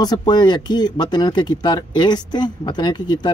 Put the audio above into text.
No se puede de aquí, va a tener que quitar este, va a tener que quitar.